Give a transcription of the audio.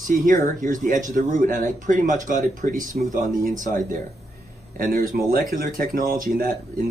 See here, here's the edge of the root, and I pretty much got it pretty smooth on the inside there. And there's molecular technology in